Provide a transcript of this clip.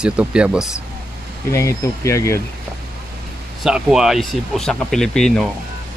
Utopia, boss? Kining Utopia gyud sa ako isip usa ka Pilipino.